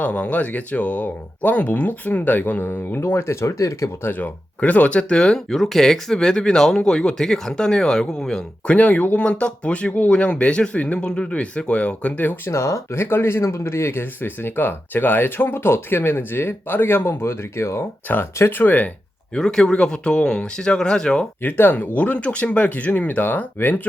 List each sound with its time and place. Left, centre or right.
0.0 s speech: centre; by 4.1 s left
4.1 s speech: left; by 8.4 s centre
8.6 s speech: centre
12.5 s speech: left
19.3 s speech: centre
21.4 s speech: left